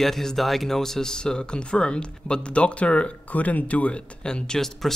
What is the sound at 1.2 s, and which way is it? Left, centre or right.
Speech, left.